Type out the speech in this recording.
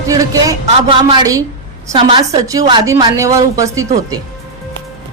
तिडके, आभा माळी, समाज सचिव आदी मान्यवर उपस्थित होते.